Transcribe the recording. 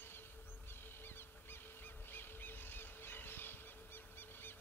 (no speech)